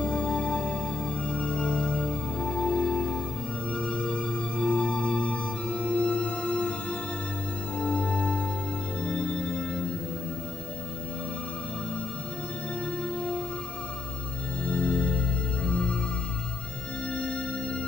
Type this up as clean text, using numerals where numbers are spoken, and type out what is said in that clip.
(no speech)